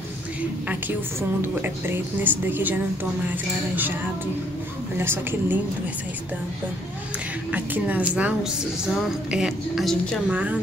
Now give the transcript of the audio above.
Aqui o fundo é preto, nesse daqui já não tô mais alaranjado. Olha só que lindo essa estampa. Aqui nas alças, ó, a gente amarra.